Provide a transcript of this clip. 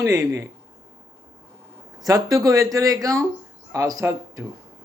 నేనే. సత్తుకు వ్యతిరేకం అసత్తు.